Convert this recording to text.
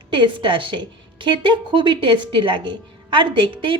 Test আসে, খেতে খুবই টেস্টি লাগে। আর দেখতেই